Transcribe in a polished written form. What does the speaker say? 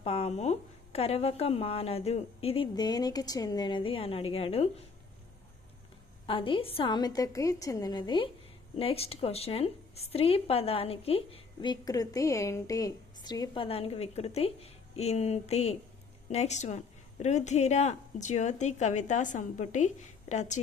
పాము కరవక మానదు, ఇది దేనికి చెందినది అని అడిగాడు. అది సామెతకి చెందినది. నెక్స్ట్ క్వశ్చన్, స్త్రీ పదానికి వికృతి ఏంటి? స్త్రీ పదానికి వికృతి ఇంతి. నెక్స్ట్ వన్, రుధిర జ్యోతి కవితా సంపుటి.